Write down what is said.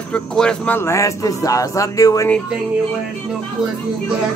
Request, my last desires. I'll do anything you ask, no questions asked.